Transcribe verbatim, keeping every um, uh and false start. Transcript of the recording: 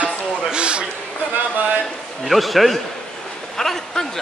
そうだ、ここ行ったな前。いらっしゃい。腹減ったんじゃ。